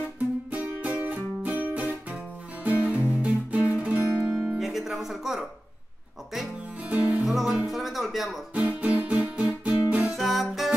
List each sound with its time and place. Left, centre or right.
0.5 s music: right
4.6 s music: centre
6.8 s music: right
7.2 s music: centre
8.5 s music: right
10.1 s music: centre